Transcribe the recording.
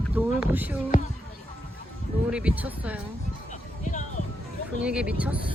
노을 보쇼. 노을이 미쳤어요. 분위기 미쳤어.